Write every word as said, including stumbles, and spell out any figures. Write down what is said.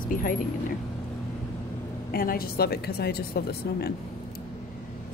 Be hiding in there. And I just love it because I just love the snowman.